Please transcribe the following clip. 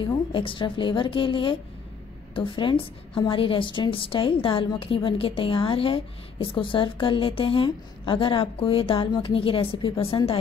हूँ extra flavour के लिए। तो फ्रेंड्स, हमारी रेस्टोरेंट स्टाइल दाल मखनी बनके तैयार है। इसको सर्व कर लेते हैं। अगर आपको ये दाल मखनी की रेसिपी पसंद आए।